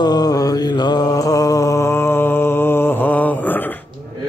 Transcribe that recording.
إله.